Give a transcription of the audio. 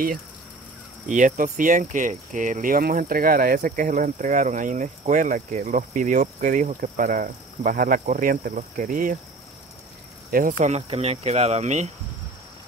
Y estos 100 que le íbamos a entregar a ese que se los entregaron ahí en la escuela, que los pidió, que dijo que para bajar la corriente los quería. Esos son los que me han quedado a mí.